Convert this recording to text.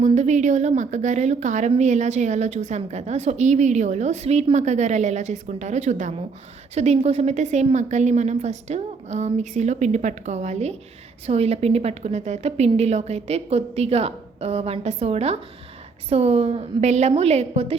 ముందు వీడియోలో మక్కగారెలు కారంవి ఎలా చేయాలో చూసాం కదా. సో ఈ వీడియోలో స్వీట్ మక్కగారెలు ఎలా చేసుకుంటారో చూద్దాము. సో దీనికోసం అయితే సేమ్ మక్కల్ని మనం ఫస్ట్ మిక్సీలో పిండి పట్టుకోవాలి. సో ఇలా పిండి పట్టుకున్న తర్వాత పిండిలోకి అయితే కొద్దిగా వంట సోడా, సో బెల్లము లేకపోతే